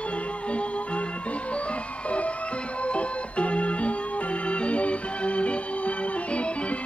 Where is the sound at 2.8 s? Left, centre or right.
Left.